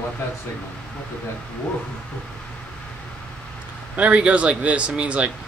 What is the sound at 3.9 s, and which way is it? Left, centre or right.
Speech, right.